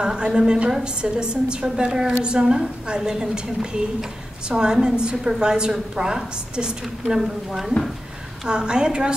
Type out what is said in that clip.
I'm a member of Citizens for Better Arizona. I live in Tempe, so I'm in Supervisor Brock's District Number 1. I address